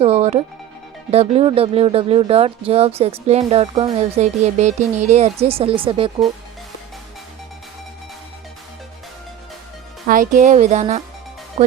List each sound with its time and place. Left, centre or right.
0.0 s speech: centre
10.1 s speech: right